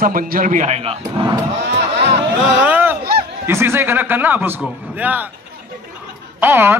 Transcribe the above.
मंजर भी आएगा। इसी से कनेक्ट करना आप उसको। और।